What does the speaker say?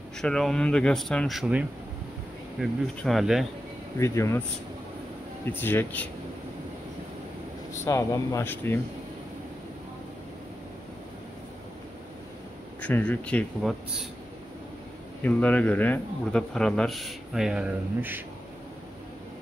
Şöyle onu da göstermiş olayım. Ve büyük ihtimalle videomuz bitecek. Sağdan başlayayım. 3. Keykubat. Yıllara göre burada paralar ayarlanmış.